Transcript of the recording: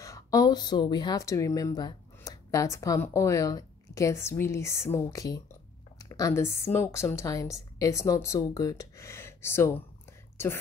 Also, we have to remember that palm oil gets really smoky, and the smoke sometimes it's not so good. So to